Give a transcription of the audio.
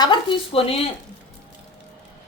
Cover తీసుకొని.